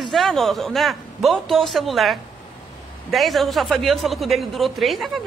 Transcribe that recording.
Anos, né? Voltou o celular. 10 anos, o Fabiano falou que o dele durou 3, né, Fabiano?